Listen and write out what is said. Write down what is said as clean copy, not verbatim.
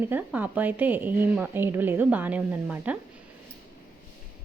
కదా, పాప అయితే ఏం ఏడవలేదు, బాగానే ఉందన్నమాట.